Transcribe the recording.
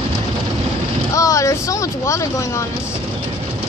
Oh, there's so much water going on.